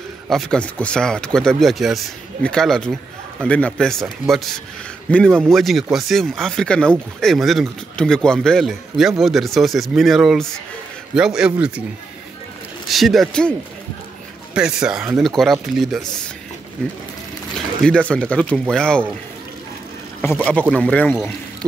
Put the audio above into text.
Africans tuko sawa, tuko na tabia kiasi, ni kala tu and then na pesa, but minimum wage ingekuwa same Africa na huku, hey, manze tungekuwa mbele. We have all the resources, minerals, we have everything. Shida tu pesa and then corrupt leaders. Leaders wanataka tu tumbo yao. Hapa kuna mrembo.